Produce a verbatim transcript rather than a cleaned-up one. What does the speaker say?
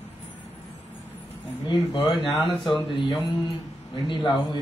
Green இப்போ ஞான சௌந்தரியம் வெண்ணிலாவும்.